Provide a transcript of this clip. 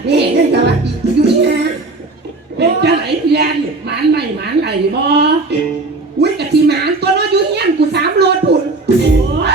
นี่นั่นสวัสดีอยู่นี่นะ เป็นจังไหนเพียนหมานไม่หมานไหลบ่ อุ้ยกะทิหมานตัวน้อยอยู่เฮียนกูสามโลดผุน โอ้